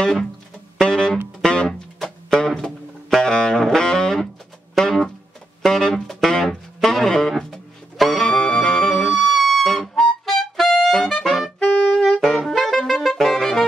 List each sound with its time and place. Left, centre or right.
0.0 s music: centre
11.7 s saxophone: left
12.1 s saxophone: centre
13.2 s music: centre